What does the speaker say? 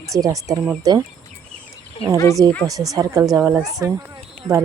রাস্তার মধ্যে। আর এই যে এই পাশে সার্কেল যাওয়া লাগছে। বাড়ি।